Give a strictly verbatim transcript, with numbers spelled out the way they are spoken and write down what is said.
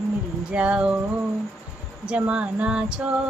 मिल जाओ, जमाना छोड़।